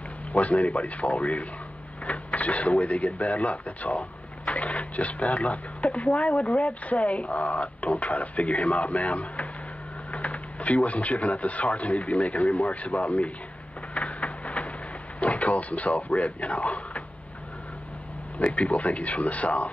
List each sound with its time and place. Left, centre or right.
0.3 s speech: left
13.9 s a sound: left
15.1 s speech: left
18.4 s speech: left